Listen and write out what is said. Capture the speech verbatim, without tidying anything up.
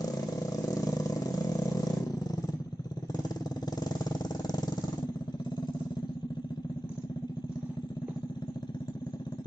(no speech)